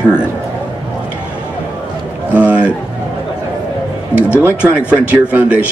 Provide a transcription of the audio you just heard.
Turn. The Electronic Frontier Foundation.